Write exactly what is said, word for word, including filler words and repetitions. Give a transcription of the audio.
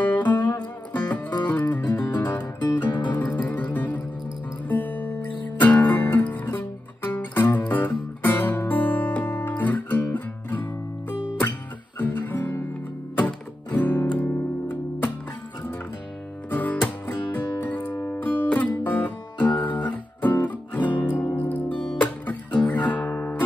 (no speech)